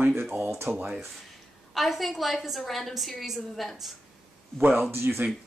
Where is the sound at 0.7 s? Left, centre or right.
Right.